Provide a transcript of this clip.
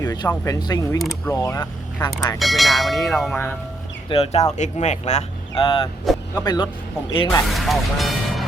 อยู่ช่องเพนซิ่งวิ่งทุกโลนะห่างหายกันไปนานวันนี้เรามาเจอเจ้า X Max นะ ก็เป็นรถผมเองแหละออกมา